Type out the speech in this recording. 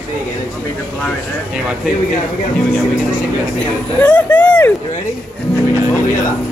Anyway, Peter, here we go. We're going to sing you happy birthday. You ready? Here we go. All together.